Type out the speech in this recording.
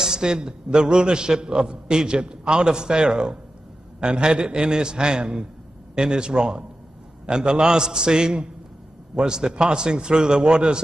Wrested the rulership of Egypt out of Pharaoh and had it in his hand, in his rod. And the last scene was the passing through the waters.